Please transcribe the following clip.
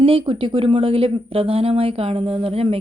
പിന്നെ ഈ കുറ്റിക്കുരുമുളകിൽ പ്രധാനമായി കാണുന്നതെന്ന് പറഞ്ഞാൽ